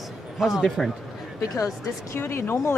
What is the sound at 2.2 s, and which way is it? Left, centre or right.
Speech, left.